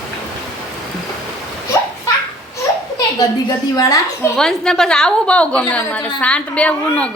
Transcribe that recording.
ગદી ગદી વાળા. વંશને બસ આવું બહુ ગમે, અમારે શાંત બેહવું ન.